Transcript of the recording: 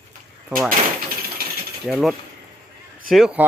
เพราะว่า เดี๋ยวรถ ซื้อของ